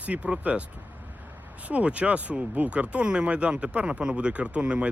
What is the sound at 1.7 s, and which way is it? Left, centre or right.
Speech, right.